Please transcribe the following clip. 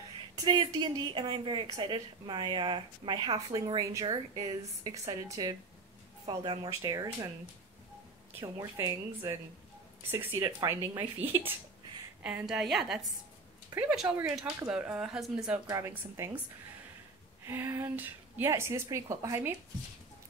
Today is D&D and I'm very excited. My halfling ranger is excited to fall down more stairs and kill more things and succeed at finding my feet. And yeah, that's pretty much all we're going to talk about. Husband is out grabbing some things. And yeah, I see this pretty quilt behind me?